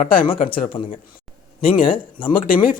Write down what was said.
கட்டாயமாக கன்சிடர் பண்ணுங்கள். நீங்கள் நம்மக்கிட்டையுமே.